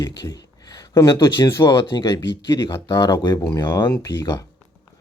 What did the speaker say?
K. 그러면 또 진수와 같으니까 이 밑길이 같다라고 해보면 B가.